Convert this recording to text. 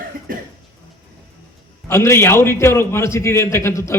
ಅಂದ್ರೆ ಯಾವ ರೀತಿ ಅವರ ಮನಸ್ಥಿತಿ ಇದೆ ಅಂತಕ್ಕಂಥದ್ದು.